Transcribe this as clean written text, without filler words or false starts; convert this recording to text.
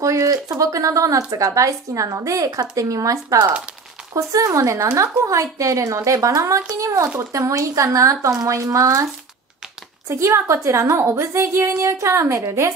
こういう素朴なドーナツが大好きなので買ってみました。個数もね、7個入っているので、ばらまきにもとってもいいかなと思います。次はこちらのオブジェ牛乳キャラメルです。